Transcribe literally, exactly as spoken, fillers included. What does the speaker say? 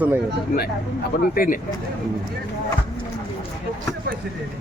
नाही. नाही, आपण ते नाही.